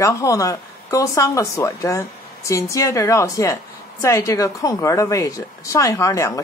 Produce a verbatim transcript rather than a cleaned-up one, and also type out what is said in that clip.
然后呢，钩三个锁针，紧接着绕线，在这个空格的位置，上一行两个。